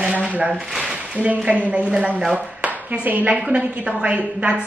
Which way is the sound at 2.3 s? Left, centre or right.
Right.